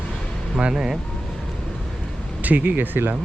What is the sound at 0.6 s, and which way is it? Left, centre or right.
Speech, centre.